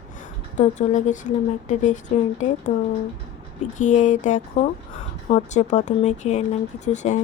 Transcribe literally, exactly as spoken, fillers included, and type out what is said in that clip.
তো চলে গেছিলাম একটা রেস্টুরেন্টে। তো গিয়ে দেখো হচ্ছে প্রথমে খেয়ে নিলাম কিছু।